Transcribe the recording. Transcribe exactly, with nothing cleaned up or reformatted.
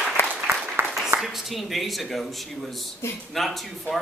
sixteen days ago, she was not too far.